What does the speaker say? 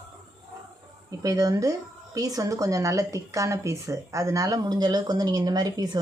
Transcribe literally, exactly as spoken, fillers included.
இப்போ இதை வந்து பீஸ் வந்து கொஞ்சம் நல்ல திக்கான பீஸு, அதனால முடிஞ்ச அளவுக்கு வந்து நீங்கள் இந்த மாதிரி பீஸ்.